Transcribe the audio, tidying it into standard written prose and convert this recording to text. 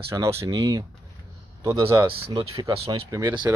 Acionar o sininho, todas as notificações primeiro serão.